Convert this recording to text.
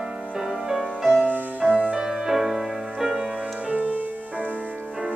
(no speech)